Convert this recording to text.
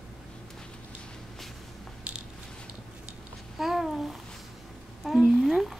Yeah?